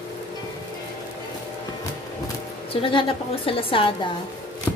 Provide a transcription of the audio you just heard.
So, naghanap ako sa Lazada.